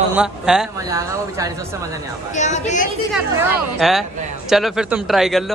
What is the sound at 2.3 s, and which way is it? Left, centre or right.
Speech, left.